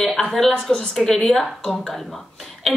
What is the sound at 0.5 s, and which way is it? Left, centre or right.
Speech, centre.